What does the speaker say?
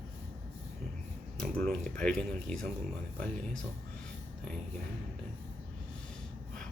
물론 이제 발견을 2, 3분 만에 빨리 해서 다행이긴 했는데.